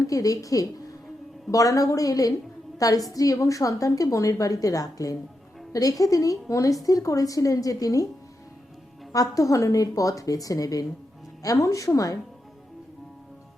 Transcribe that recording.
রেখে বরানগরে এলেন, তার স্ত্রী এবং সন্তানকে বোনের বাড়িতে রাখলেন। রেখে তিনি মনস্থির করেছিলেন যে তিনি আত্মহননের পথ বেছে নেবেন। এমন সময়